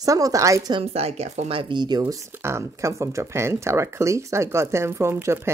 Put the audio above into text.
Some of the items I get for my videos come from Japan directly. So I got them from Japan.